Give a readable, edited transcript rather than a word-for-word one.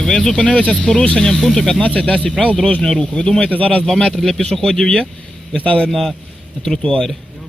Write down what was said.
Ви зупинилися з порушенням пункту 15.10 правил дорожнього руху. Ви думаєте, зараз 2 метри для пішоходів є? Ви стали на тротуарі.